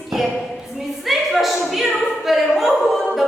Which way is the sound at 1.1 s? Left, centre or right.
Centre.